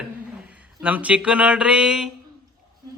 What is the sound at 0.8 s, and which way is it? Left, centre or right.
Speech, centre.